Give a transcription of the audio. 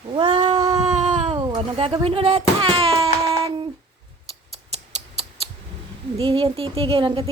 Wow! Ano gagawin ulit? An? Hindi yan titigil hanggat.